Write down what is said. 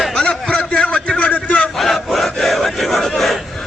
മലപ്പുറത്തെ ഒറ്റുകൊടുത്തു.